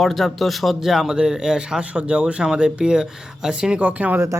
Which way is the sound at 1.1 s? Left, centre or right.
Centre.